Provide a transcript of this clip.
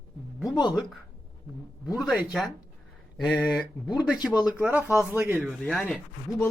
Bu balık buradayken buradaki balıklara fazla geliyordu. Yani bu balık